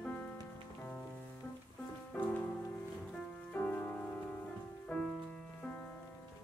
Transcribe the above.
(no speech)